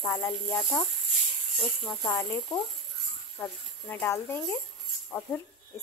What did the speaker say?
मसाला लिया था उस मसाले को सब में डाल देंगे और फिर।